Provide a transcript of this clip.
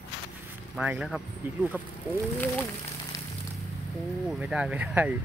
มาอีกแล้วครับ อีกลูกครับ โอ้ย โอ้ย ไม่ได้ ไม่ได้